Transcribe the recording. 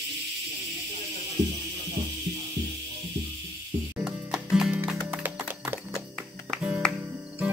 (no speech)